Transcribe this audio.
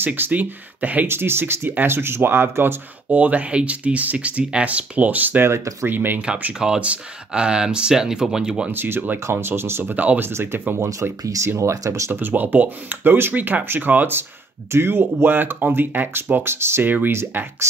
HD60, the HD60S, which is what I've got, or the HD60S Plus. They're like the three main capture cards, certainly for when you want to use it with like consoles and stuff like that. Obviously, there's like different ones for like PC and all that type of stuff as well. But those three capture cards do work on the Xbox Series X.